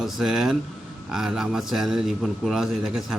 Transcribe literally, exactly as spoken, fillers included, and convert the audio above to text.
আছেন। আর আমার চ্যানেল রিপন কুরাজ, এটাকে।